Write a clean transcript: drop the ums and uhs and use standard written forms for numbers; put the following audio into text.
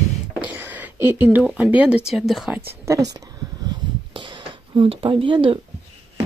И иду обедать и отдыхать. Да, Ресли? Вот, пообедаю.